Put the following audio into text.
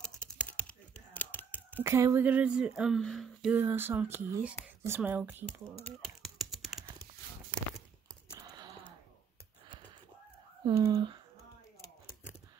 Okay, we're gonna do some keys. This is my old keyboard.